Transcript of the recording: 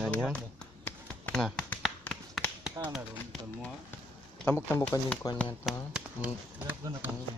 Yan, yan. Na. Tambuk-tambukan yung kuwan niya to.